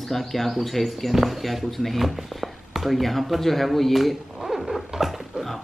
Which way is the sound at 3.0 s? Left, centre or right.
Centre.